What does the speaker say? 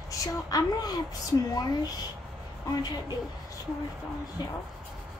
So I'm gonna have s'mores. I'm gonna try to do s'mores by myself.